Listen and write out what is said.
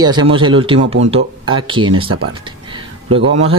Y hacemos el último punto aquí en esta parte. Luego vamos a